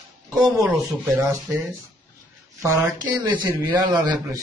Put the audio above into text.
¿Cómo lo superaste? ¿Para qué le servirá la reflexión?